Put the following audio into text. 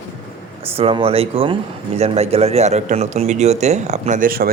আসসালামু আলাইকুম, Mizan bike gallery আরও একটা নতুন ভিডিওতে আপনাদের সবাই।